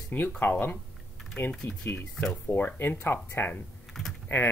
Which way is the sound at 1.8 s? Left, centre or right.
Left.